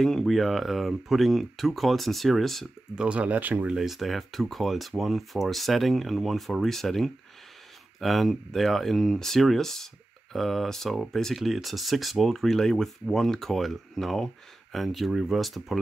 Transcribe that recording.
We are putting two coils in series. Those are latching relays. They have two coils, one for setting and one for resetting. And they are in series. So basically it's a 6-volt relay with one coil now, and you reverse the polarity.